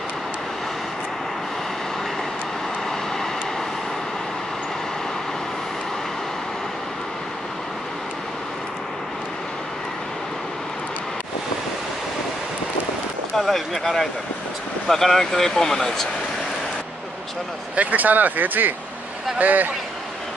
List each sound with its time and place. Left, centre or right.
13.4 s speech: centre
17.7 s speech: right